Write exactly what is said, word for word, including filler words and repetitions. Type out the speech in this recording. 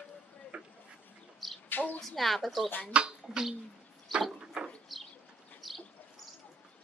អូស្ងាប់ទៅកូនអញ។